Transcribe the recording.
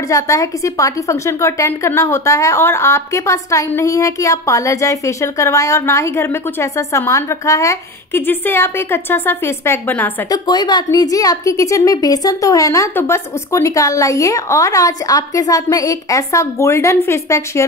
जाता है, किसी पार्टी फंक्शन को अटेंड करना होता है और आपके पास टाइम नहीं है कि आप पार्लर जाए, फेशियल करवाएं और ना ही घर में कुछ ऐसा सामान रखा है कि जिससे आप एक अच्छा सा फेस पैक बना सकते। तो कोई बात नहीं जी, आपकी किचन में बेसन तो है ना, तो बस उसको निकाल लाइए। और आज आपके साथ मैं एक ऐसा golden face pack share